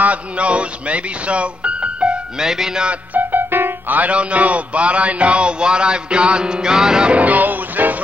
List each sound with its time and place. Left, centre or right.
0.0 s speech: right
2.4 s music: centre
3.2 s music: right
4.0 s a sound: right; by 7.1 s centre
7.1 s music: right